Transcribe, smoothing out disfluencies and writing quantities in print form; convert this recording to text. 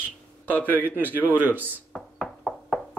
Kapıya gitmiş gibi vuruyoruz.